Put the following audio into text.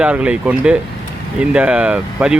கொண்டு இந்த பதிவு.